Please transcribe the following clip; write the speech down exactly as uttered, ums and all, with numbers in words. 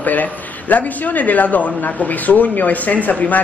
La visione della donna come sogno e essenza primaria.